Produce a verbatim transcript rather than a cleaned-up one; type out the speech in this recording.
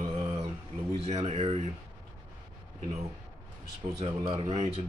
Uh, Louisiana area, you know, we're supposed to have a lot of rain today.